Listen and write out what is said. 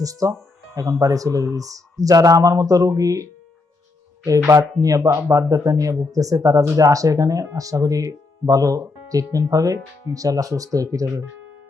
সুস্থ, এখন বাড়ি চলে যাচ্ছি। যারা আমার মতো রোগী এই বাত নিয়ে বাত ব্যথা নিয়ে ভুগতেছে, তারা যদি আসে এখানে, আশা করি ভালো ট্রিটমেন্ট পাবে, ইনশাল্লাহ সুস্থ হয়ে ফিরে যাবে।